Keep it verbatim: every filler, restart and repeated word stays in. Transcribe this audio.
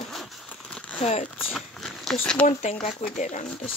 Put just one thing like we did on this.